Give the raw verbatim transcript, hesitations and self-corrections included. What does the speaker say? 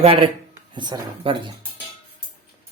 ಬ್ಯಾಡ್ರಿ ಸರ್, ಬರ್ರಿ.